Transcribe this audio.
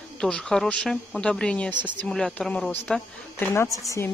Тоже хорошее удобрение со стимулятором роста. 13,70.